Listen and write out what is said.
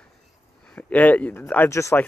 I just like